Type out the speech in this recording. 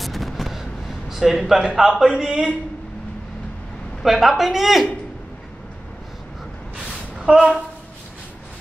Saya di planet apa ini? Planet apa ini? Hah?